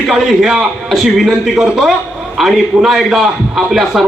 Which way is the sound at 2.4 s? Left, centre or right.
Centre.